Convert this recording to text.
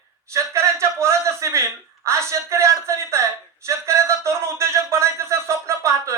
शेतकऱ्यांच्या पोराचं सिबिल, आज शेतकरी अडचणीत आहे. शेतकऱ्याचा तरुण उद्योजक बनायचं स्वप्न पाहतोय.